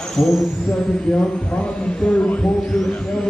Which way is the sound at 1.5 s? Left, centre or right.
Left.